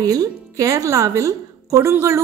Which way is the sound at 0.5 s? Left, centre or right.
Right.